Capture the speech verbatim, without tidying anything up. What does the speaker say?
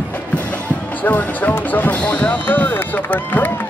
Jaron Jones on the point after. It's up and good.